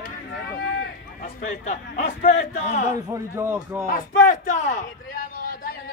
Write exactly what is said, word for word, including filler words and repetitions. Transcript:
Aspetta, aspetta! Non andare fuori gioco! Aspetta!